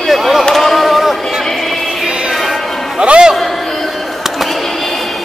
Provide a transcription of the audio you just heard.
바로!